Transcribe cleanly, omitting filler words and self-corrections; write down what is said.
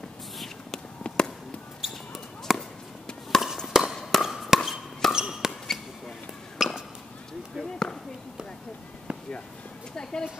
Give me interpretation for that, 'cause Yeah. it's like gonna.